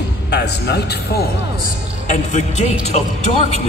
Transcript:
As night falls and the gate of darkness.